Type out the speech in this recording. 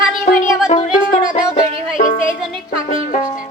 মারি আবার দূরে সরা দাও, দেরি হয়ে গেছে, এই জন্যই ফাঁকেই বসলাম।